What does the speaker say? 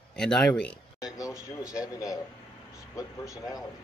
And Irene. Diagnosed you as having a split personality.